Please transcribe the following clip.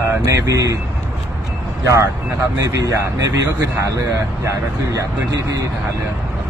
Navy Yard นะครับ Navy Yard Navy ก็คือทหารเรือ Yard ก็คือ Yard พื้นที่ที่ทหารเรือ